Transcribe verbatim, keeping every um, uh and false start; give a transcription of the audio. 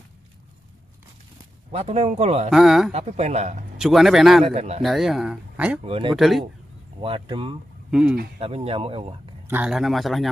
Watune ungkul, Mas. Heeh. Tapi penak. Jukukane penak. Penak. Nah iya. Ayo, budali. Nggone iku wadem, Heeh. tapi nyamuke akeh. Nah, lah masalah.